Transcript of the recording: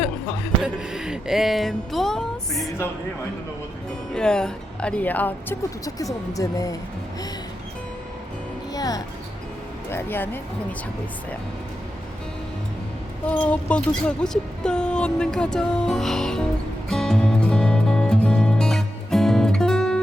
And plus Without him, I don't know what we're gonna do. 예, 아리야. 아, 체코 도착해서가 문제네. 아리야, 아리아는 곤히 자고 있어요. 아, 엄마도 자고 싶다. 얼른 가자.